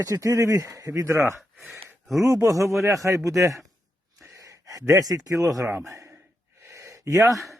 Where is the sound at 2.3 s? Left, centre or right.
Right.